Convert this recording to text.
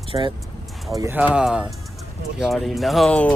Trent. Oh yeah. You already know.